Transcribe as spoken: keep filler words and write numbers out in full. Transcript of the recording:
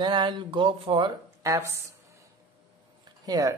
Then I'll go for apps. Here.